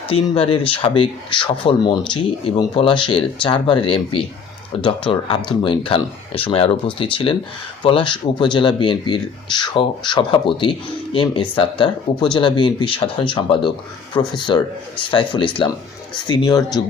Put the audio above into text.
তিনবারের সাবেক সফল মন্ত্রী এবং পলাশের চারবারের এমপি ডক্টর আব্দুল মঈন খান। এ সময় আরও উপস্থিত ছিলেন পলাশ উপজেলা বিএনপির সভাপতি এম.এস. সাত্তার, উপজেলা বিএনপির সাধারণ সম্পাদক প্রফেসর সাইফুল ইসলাম, সিনিয়র যুগ্ম।